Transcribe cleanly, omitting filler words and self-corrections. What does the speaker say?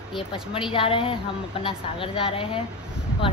ये पचमढ़ी जा रहे हैं, हम अपना सागर जा रहे हैं। और।